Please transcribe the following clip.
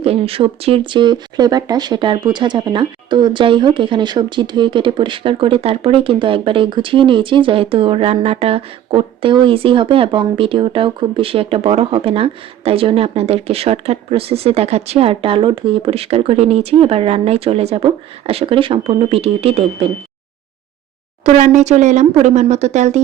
সবজির যে ফ্লেভারটা সেটা আর বোঝা যাবে না। তো যাই হোক, এখানে সবজি ধুয়ে কেটে পরিষ্কার করে তারপরে কিন্তু একবারে গুছিয়ে নিয়েছি, যেহেতু রান্নাটা করতেও ইজি হবে এবং ভিডিওটাও খুব বেশি একটা বড় হবে না, তাই জন্য আপনাদেরকে শর্টকাট প্রসেসে দেখাচ্ছি। আর ডালও ধুয়ে পরিষ্কার করে নিয়েছি। এবার রান্নায় চলে যাব। আশা করি সম্পূর্ণ ভিডিওটি দেখবেন। তো রান্নায় চলে এলাম। পরিমাণ মতো তেল দিয়ে।